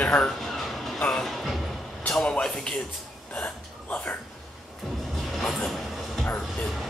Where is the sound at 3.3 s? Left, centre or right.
Centre.